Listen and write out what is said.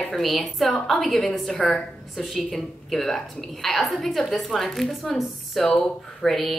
For me. So I'll be giving this to her so she can give it back to me. I also picked up this one. I think this one's so pretty.